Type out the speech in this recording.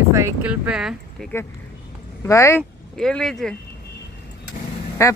Cycle पे हैं, ठीक है भाई, ये लीजिए।